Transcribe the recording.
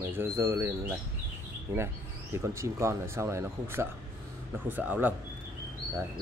Này dơ dơ lên này như này thì con chim con này sau này nó không sợ áo lồng. Đấy.